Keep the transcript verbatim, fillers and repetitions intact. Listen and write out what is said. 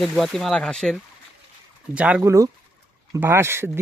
Guatemala ঘাসের জারগুলো বাঁশ।